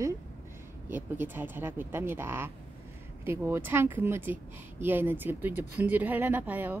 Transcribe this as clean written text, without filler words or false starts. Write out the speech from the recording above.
예쁘게 잘 자라고 있답니다. 그리고 창근무지, 이 아이는 지금 또 이제 분지를 하려나 봐요.